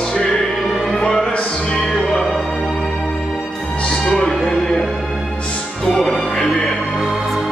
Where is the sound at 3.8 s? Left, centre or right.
Centre.